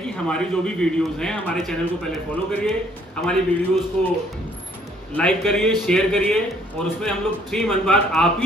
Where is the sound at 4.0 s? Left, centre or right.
Centre.